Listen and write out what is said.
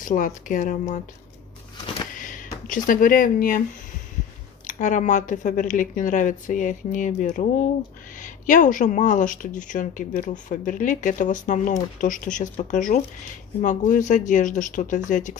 Сладкий аромат. Честно говоря, мне ароматы Faberlic не нравятся, я их не беру. Я уже мало что, девчонки, беру в Faberlic. Это в основном вот то, что сейчас покажу. И могу из одежды что-то взять.